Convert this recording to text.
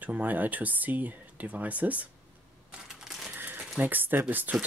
to my I2C devices. Next step is to